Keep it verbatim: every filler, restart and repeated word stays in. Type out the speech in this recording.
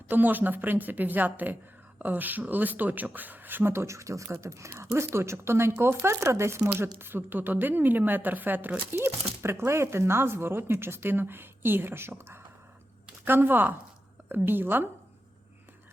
То можна, в принципі, взяти листочок, шматочок, хотіла сказати, листочок тоненького фетра, десь може тут, тут один міліметр фетру, і приклеїти на зворотню частину іграшок. Канва біла.